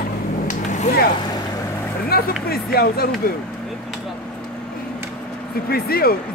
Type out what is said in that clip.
Ya. Rina surprise ya uza ruveu. Surprise iyo.